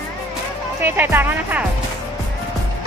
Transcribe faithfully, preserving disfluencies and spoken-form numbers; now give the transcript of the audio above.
โอเคจ่ายตังค์แล้วนะคะ